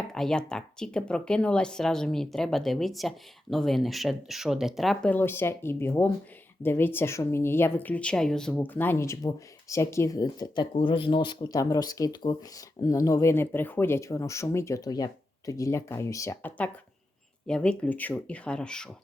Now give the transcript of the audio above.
А я так, тільки прокинулась, зразу мені треба дивитися новини, що де трапилося, і бігом дивитися, що мені. Я виключаю звук на ніч, бо всякі таку розноску, там розкидку, новини приходять, воно шумить, ото я тоді лякаюся. А так я виключу, і хорошо.